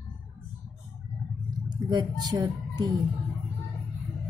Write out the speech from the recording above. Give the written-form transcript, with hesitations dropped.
गच्छति।